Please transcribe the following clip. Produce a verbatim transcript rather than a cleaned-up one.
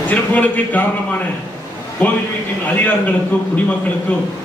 சிறப்புகளுக்கு காரணமான கோவில் வீட்டின் அதிகாரிகளுக்கும் குடிமக்களுக்கும்.